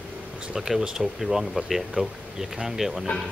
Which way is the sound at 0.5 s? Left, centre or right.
Centre.